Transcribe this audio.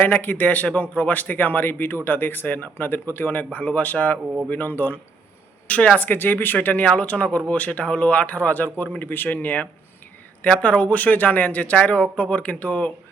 নাকি দেশ এবং প্রবাস থেকে আমার এই ভিডিওটা দেখছেন, আপনাদের প্রতি অনেক ভালোবাসা ও অভিনন্দন। অবশ্যই আজকে যে বিষয়টা নিয়ে আলোচনা করব সেটা হলো 18,000 কর্মীর বিষয় নিয়ে। তো আপনারা অবশ্যই জানেন যে 4 অক্টোবর কিন্তু